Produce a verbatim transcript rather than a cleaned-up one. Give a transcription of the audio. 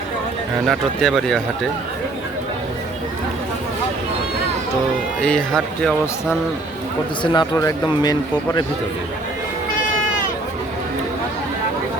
নাটোর তেবাড়িয়া হাটে। তো এই হাটটি অবস্থান করতেছে নাটোর একদম মেন প্রপারের ভিতরে।